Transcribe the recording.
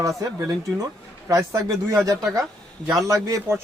আছে ভ্যালেন্টিনোর, প্রাইস থাকবে 2000 টাকা। যার লাগবে।